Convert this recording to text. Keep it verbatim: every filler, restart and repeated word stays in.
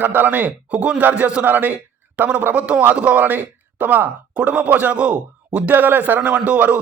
కట్టాలని హుకుం జారీ చేస్తున్నారని, తమను ప్రభుత్వం ఆదుకోవాలని, తమ కుటుంబ పోషణకు ఉద్యోగాలే శరణమంటూ వారు.